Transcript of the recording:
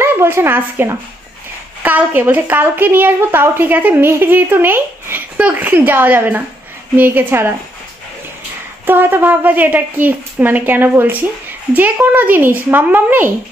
বলছে না আজকে না, কালকে। বলছে কালকে নিয়ে আসবো তাও ঠিক আছে, মেয়ে যেহেতু নেই তো যাওয়া যাবে না মেয়েকে ছাড়া। তো হয়তো ভাববা যে এটা কি, মানে কেন বলছি, যে কোনো জিনিস মাম্মাম নেই।